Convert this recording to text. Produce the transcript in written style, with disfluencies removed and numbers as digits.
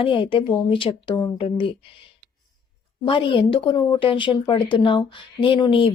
అని అయితే భూమి చెప్తూ ఉంటుంది. మరి ఎందుకు నువ్వు టెన్షన్ పడుతున్నావు? నేను నీ